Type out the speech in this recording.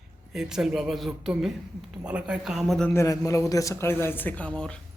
हे चल बाबा, झोपतो मी. तुम्हाला काय कामधंदे नाहीत, मला उद्या सकाळी जायचं आहे कामावर.